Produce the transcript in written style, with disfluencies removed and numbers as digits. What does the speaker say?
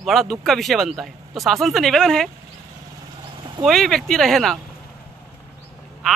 बड़ा दुख का विषय बनता है। तो शासन से निवेदन है, कोई व्यक्ति रहे ना।